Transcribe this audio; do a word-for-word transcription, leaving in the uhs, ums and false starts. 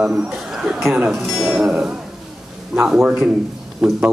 Um, kind of uh, not working with both.